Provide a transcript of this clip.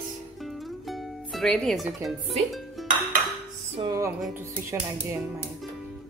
It's ready, as you can see. So I'm going to switch on again my.